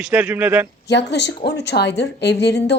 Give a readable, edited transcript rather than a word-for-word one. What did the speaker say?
İşler cümleden. Yaklaşık 13 aydır evlerinde.